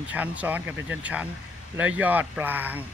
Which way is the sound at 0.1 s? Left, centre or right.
Centre.